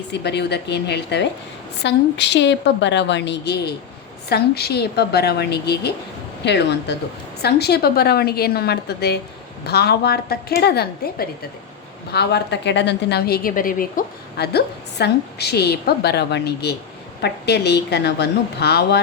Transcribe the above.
ಬರೆಯುವುದಕ್ಕೆ ಏನು ಹೇಳ್ತೇವೆ? ಸಂಕ್ಷೇಪ ಬರವಣಿಗೆ. ಸಂಕ್ಷೇಪ ಬರವಣಿಗೆಗೆ ಹೇಳುವಂಥದ್ದು. ಸಂಕ್ಷೇಪ ಬರವಣಿಗೆ ಏನು ಮಾಡ್ತದೆ? ಭಾವಾರ್ಥ ಕೆಡದಂತೆ ಬರೀತದೆ. ಭಾವಾರ್ಥ ಕೆಡದಂತೆ ನಾವು ಹೇಗೆ ಬರೀಬೇಕು? ಅದು ಸಂಕ್ಷೇಪ ಬರವಣಿಗೆ. ಪಠ್ಯಲೇಖನವನ್ನು ಭಾವ.